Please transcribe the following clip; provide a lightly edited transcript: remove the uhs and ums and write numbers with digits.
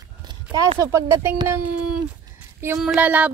Kaso pagdating ng yung lalaban.